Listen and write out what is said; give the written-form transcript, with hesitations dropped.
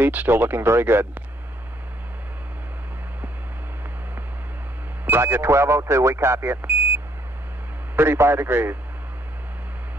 Feet still looking very good. Roger, 1202, we copy it. 35 degrees.